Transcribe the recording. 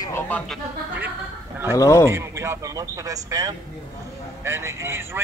About the trip. And I Hello. Told him we have a Mercedes Benz, and he's